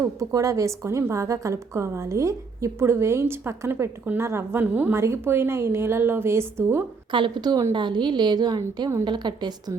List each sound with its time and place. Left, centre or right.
0.2 s a woman's voice: right
4.9 s a woman's voice: right
7.1 s a woman's voice: right
9.0 s a woman's voice: right